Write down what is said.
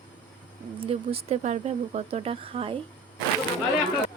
বুঝতে পারবে আমি কতটা খাই।